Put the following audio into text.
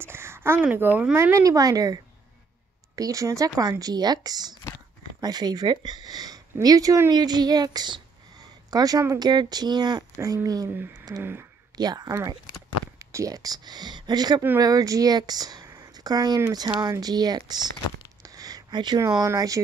I'm gonna go over my mini binder. Pikachu and Zekrom GX, my favorite. Mewtwo and Mew GX. Garchomp and Giratina, yeah, I'm right. GX. Magikarp and River GX. Lucario and Metallum GX. Raichu and Alolan Raichu.